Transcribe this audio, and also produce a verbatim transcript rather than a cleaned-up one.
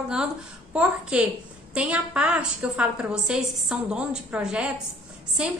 Jogando, porque tem a parte que eu falo para vocês que são donos de projetos, sempre.